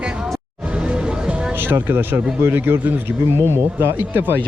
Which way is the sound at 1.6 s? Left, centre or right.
Right.